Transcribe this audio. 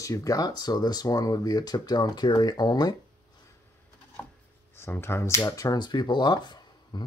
You've got. So this one would be a tip down carry only. Sometimes that turns people off.